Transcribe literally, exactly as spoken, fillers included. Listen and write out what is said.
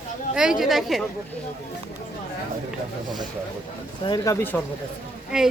এই যে দেখেন। চায়ের কাপই শরবত আছে। এই।